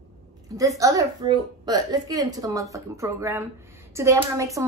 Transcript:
This other fruit, but let's get into the motherfucking program. Today I'm gonna make some.